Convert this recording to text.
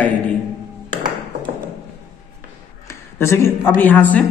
जैसे कि अब यहाँ से।